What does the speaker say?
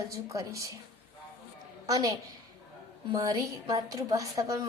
રજૂ કરી છે અને મારી માતૃભાષા પર.